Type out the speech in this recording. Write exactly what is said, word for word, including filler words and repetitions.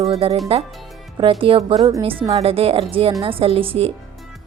ಇರುವುದರಿಂದ ಪ್ರತಿಯೊಬ್ಬರು ಮಿಸ್ ಮಾಡದೆ ಅರ್ಜಿಯನ್ನು ಸಲ್ಲಿಸಿ.